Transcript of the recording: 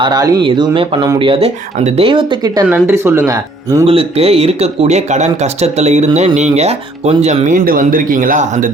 யாராலையும் எதுவுமே பண்ண முடியாது. அந்த தெய்வத்துக்கிட்ட நன்றி சொல்லுங்க. உங்களுக்கு இருக்கக்கூடிய கடன் கஷ்டத்தில் இருந்து நீங்கள் கொஞ்சம் மீண்டு வந்திருக்கீங்களா? அந்த